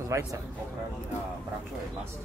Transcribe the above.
Z vajca. Popravde na bravčovej masti.